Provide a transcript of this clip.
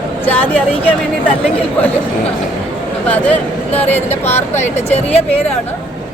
ജാതി അറിയിക്കാൻ വേണ്ടിയിട്ടല്ലെങ്കിൽ പോലും. അപ്പം അത് എന്താ പറയുക, ഇതിന്റെ പാർട്ടായിട്ട് ചെറിയ പേരാണ്.